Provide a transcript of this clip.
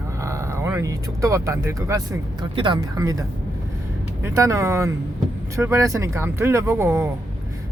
오늘 이 죽도밥도 안 될 것 같기도 합니다. 일단은 출발했으니까 한번 들려보고.